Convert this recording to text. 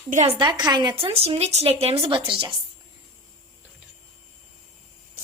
Biraz daha kaynatın. Şimdi çileklerimizi batıracağız.